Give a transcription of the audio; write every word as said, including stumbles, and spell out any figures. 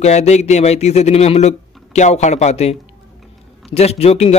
है। देखते हैं भाई तीसरे दिन में हम लोग क्या उखाड़ पाते हैं। Just joking.